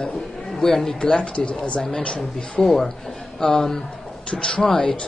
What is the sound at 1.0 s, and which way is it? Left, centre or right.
Speech, left.